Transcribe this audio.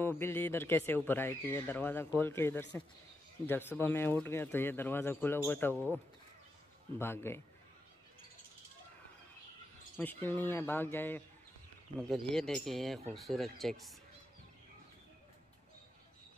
वो बिल्ली इधर कैसे ऊपर आई थी, ये दरवाज़ा खोल के इधर से जब सुबह मैं उठ गया तो ये दरवाज़ा खुला हुआ था, वो भाग गए। मुश्किल नहीं है, भाग जाए। मगर ये देखिए, ये खूबसूरत चेक्स।